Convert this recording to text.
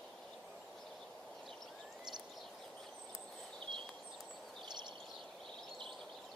(no speech)